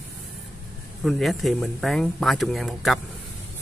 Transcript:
Full red thì mình bán 30.000 một cặp.